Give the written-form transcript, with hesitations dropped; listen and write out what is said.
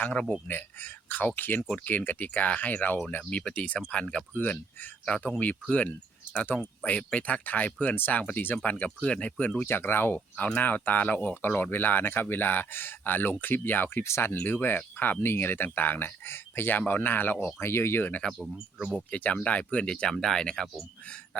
ทั้งระบบเนี่ยเขาเขียนกฎเกณฑ์กติกาให้เราเนี่ยมีปฏิสัมพันธ์กับเพื่อน เราต้องมีเพื่อน เราต้องไปทักทายเพื่อนสร้างปฏิสัมพันธ์กับเพื่อนให้เพื่อนรู้จักเรา เอาหน้าเอาตาเราออกตลอดเวลานะครับ เวลาลงคลิปยาวคลิปสั้น หรือว่าภาพนิ่งอะไรต่างๆนะพยายามเอาหน้าเราออกให้เยอะๆนะครับผมระบบจะจำได้เพื่อนจะจำได้นะครับผม